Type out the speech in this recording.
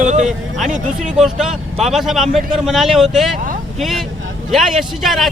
होते. आणि दुसरी गोष्ट, बाबासाहेब आंबेडकर म्हणाले होते की ज्या एससीच्या.